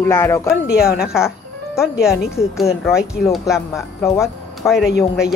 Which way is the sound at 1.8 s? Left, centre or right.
Centre.